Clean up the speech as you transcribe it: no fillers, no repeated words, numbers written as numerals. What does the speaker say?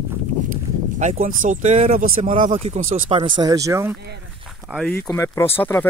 Aí quando solteira, você morava aqui com seus pais nessa região? Era. Aí, como é só através